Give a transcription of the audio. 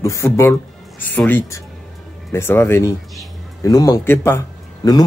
Le football solide. Mais ça va venir. Ne nous manquez pas. Ne nous